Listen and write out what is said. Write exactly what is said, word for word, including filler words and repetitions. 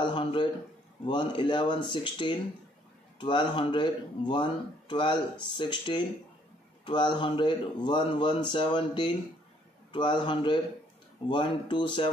Hundred one eleven sixteen, twelve hundred one twelve sixteen, twelve hundred one one seventeen, twelve hundred one two seven.